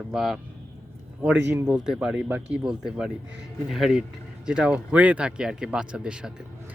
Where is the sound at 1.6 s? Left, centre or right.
Centre.